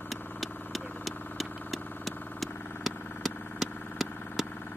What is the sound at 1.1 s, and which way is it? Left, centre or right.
Vehicle, left.